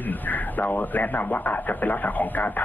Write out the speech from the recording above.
เราแนะนำว่าอาจจะเป็นลักษณะของการ